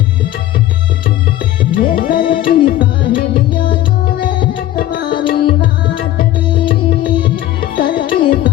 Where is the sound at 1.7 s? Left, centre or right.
Left.